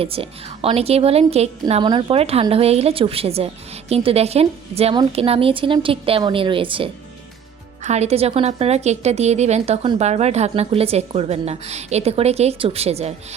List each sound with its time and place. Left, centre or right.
0.0 s a woman's voice: right